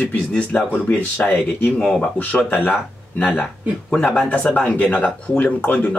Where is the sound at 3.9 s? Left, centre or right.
Centre.